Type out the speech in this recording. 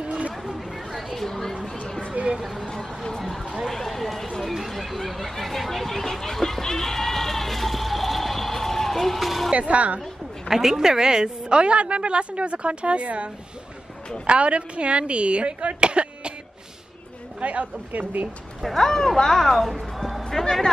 Yes, huh? I think there is. Oh yeah, I remember last time there was a contest. Yeah. Out of candy. Trick or treat. Hi, out of candy. Oh wow. Look at